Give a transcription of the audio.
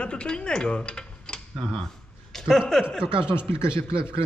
To co innego. Aha. To każdą szpilkę się wkręca.